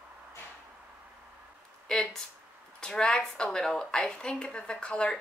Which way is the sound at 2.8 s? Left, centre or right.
Centre.